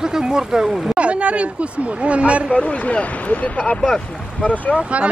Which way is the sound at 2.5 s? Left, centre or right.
Left.